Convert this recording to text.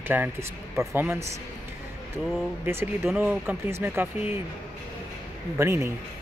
McLaren की performance. तो basically दोनों कंपनीज़ में काफ़ी बनी नहीं।